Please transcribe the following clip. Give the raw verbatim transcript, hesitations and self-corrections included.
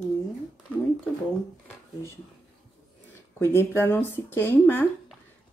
Muito bom. Vejam. Cuidem pra não se queimar.